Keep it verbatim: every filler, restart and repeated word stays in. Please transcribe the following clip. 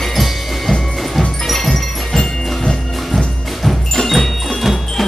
(no speech)